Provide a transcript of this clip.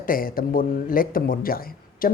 แต่ตำบลเล็กตำบลใหญ่